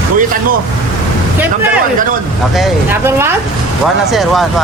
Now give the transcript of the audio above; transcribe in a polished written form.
Guhitan mo. Siyempre. Number 1, ganun. Okay. Number 1? 1 na, sir. 1, 1.